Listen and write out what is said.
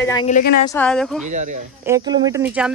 जाएंगे, लेकिन ऐसा है देखो 1 किलोमीटर नीचे।